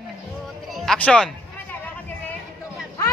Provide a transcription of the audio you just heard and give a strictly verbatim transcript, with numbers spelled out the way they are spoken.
Action!